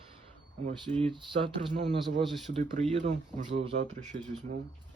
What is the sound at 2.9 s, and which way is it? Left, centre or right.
Speech, right.